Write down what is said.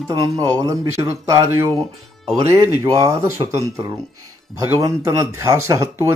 ಭಗವಂತನನ್ನು ಅವಲಂಬಿಸಿರುತ್ತಾರೆಯೋ ಅವರೇ ನಿಜವಾದ ಸ್ವತಂತ್ರರು. ಭಗವಂತನ ಧ್ಯಾಸ ಹತ್ತುವ.